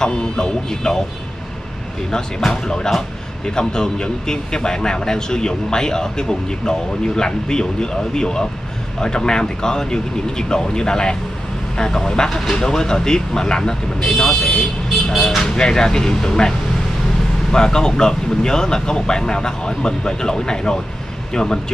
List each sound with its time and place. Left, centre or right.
0.0 s speech: centre
2.4 s speech: centre